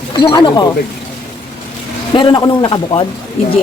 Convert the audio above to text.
Yung ano ko, meron ako nung nakabukod, yung.